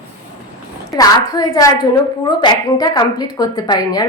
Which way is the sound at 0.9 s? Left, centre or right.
Centre.